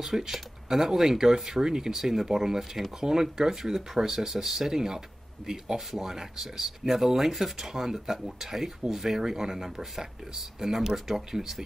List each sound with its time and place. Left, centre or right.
0.0 s speech: centre